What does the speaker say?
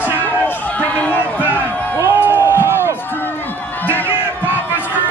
Challenge from the Wolfpack. Papa's crew, dig in, Papa's crew.